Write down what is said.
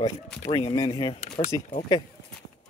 I can bring him in here. Percy, okay.